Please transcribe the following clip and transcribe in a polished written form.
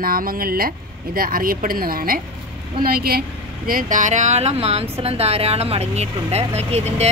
നാമങ്ങളിൽ ഇത് അറിയപ്പെടുന്നതാണ്. അപ്പോൾ നോക്കിയേ, ഇത് ധാരാളം മാംസളം ധാരാളം അടങ്ങിയിട്ടുണ്ട്. നോക്കിയേ, ഇതിന്റെ